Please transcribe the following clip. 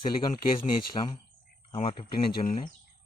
Silicon case নিয়েছিলাম আমার 15-এর জন্যে।